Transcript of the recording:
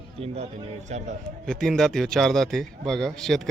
तीन दात आहे, चार दात. हे तीन दात, हे चार दात आहे. बघा शेतकरी.